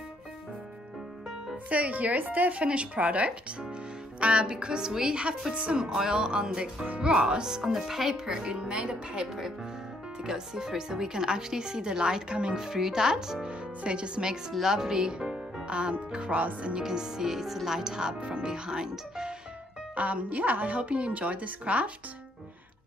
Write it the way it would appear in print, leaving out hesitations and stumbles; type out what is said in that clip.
So here's the finished product. Because we have put some oil on the cross, on the paper, it made the paper to go see through, so we can actually see the light coming through that. So it just makes lovely cross, and you can see it's light up from behind. Yeah, I hope you enjoyed this craft.